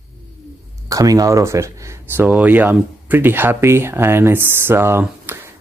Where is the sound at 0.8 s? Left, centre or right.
Right.